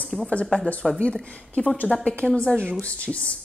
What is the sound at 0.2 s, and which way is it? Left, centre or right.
Speech, left.